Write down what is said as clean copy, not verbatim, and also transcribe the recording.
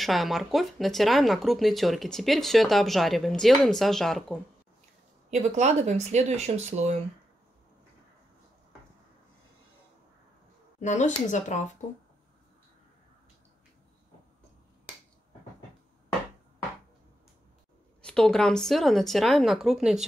Большая морковь натираем на крупной терке. Теперь все это обжариваем, делаем зажарку. И выкладываем следующим слоем. Наносим заправку. 100 грамм сыра натираем на крупной терке.